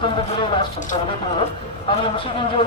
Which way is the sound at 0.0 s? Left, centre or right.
Centre.